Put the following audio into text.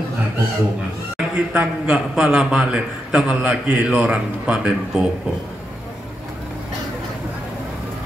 Kombongan. Kitangga pala male, tang la kiloran pamemboko.